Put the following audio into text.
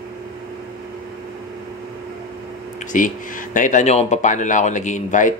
See? Nakita nyo kung paano lang ako nag-invite.